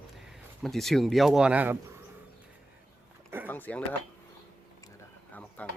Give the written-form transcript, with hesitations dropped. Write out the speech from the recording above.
มันสิชึงเดียวบ่นะครับ ฟังเสียงเลยครับ เดี๋ยวๆหาหมองตั้ง